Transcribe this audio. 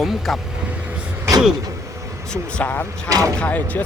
มกับ ชื่อ สุสานชาวไทยเชื้อ